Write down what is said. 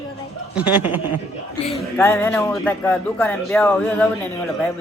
કાયમ એને હું કંઈક દુકાને બે આવ્યો જાઉં ને એની ઓલા ભાઈ.